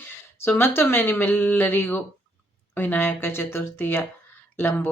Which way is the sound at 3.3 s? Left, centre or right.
Left.